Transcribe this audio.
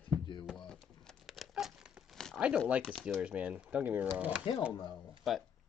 TJ Watt. I don't like the Steelers, man. Don't get me wrong. Oh, hell no. But